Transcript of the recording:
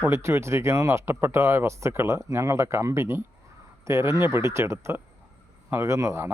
ഒളിച്ചു വച്ചിരിക്കുന്ന നഷ്ടപ്പെട്ട വസ്തുക്കൾ ഞങ്ങളുടെ കമ്പനി തിരഞ്ഞു പിടിച്ചെടുത്ത് നൽകുന്നതാണ്.